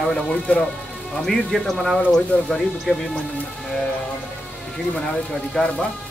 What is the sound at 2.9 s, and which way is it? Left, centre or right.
Speech, centre.